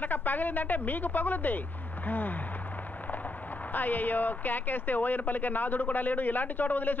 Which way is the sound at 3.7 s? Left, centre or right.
Left.